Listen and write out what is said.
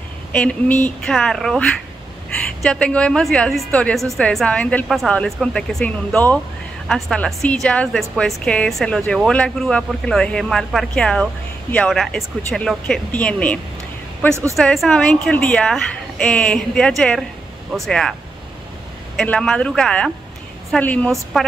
En mi carro. Ya tengo demasiadas historias, ustedes saben, del pasado les conté que se inundó hasta las sillas, después que se lo llevó la grúa porque lo dejé mal parqueado, y ahora escuchen lo que viene. Pues ustedes saben que el día de ayer, o sea, en la madrugada, salimos para